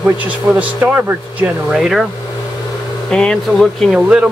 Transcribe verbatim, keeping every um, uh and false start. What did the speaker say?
Which is for the starboard generator. And looking a little